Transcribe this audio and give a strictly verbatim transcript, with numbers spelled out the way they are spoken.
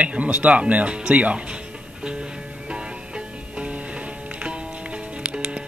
I'm gonna stop now. See y'all.